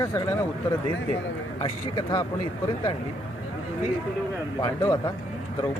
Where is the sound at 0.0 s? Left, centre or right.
Centre.